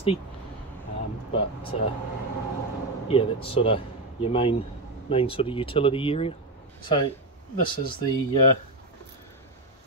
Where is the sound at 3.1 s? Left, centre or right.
Centre.